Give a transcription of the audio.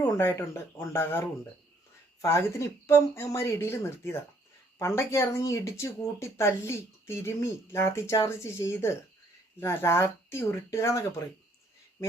ഉണ്ടായിട്ടുണ്ട്, ഉണ്ടാകാറുമുണ്ട്. ഭാഗ്യത്തിന് ഇപ്പം അവന്മാർ ഇടിയിൽ നിർത്തിയതാണ്. പണ്ടൊക്കെ ആയിരുന്നെങ്കിൽ ഇടിച്ച് കൂട്ടി തല്ലി തിരുമി ലാത്തി ചാർജ് ചെയ്ത് ലാത്തി ഉരുട്ടുക എന്നൊക്കെ പറയും.